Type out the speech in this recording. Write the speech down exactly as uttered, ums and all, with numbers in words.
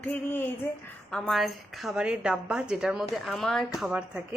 উঠে নিয়ে এই যে আমার খাবারের ডাব্বা, যেটার মধ্যে আমার খাবার থাকে।